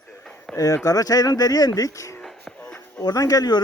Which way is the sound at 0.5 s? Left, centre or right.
Left.